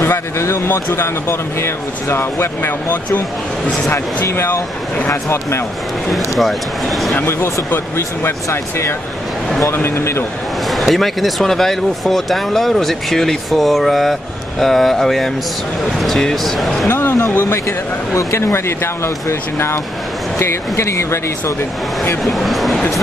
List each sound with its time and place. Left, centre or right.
0.4 s speech: left
4.5 s speech: left
6.1 s speech: centre
7.2 s speech: left
10.7 s speech: centre
16.8 s speech: left
22.2 s speech: centre